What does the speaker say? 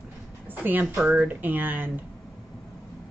Sanford and